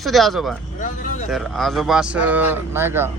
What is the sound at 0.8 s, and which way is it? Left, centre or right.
Speech, left.